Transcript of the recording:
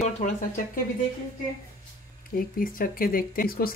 और थोड़ा सा चख के भी देख लेते हैं, एक पीस चख के देखते हैं इसको।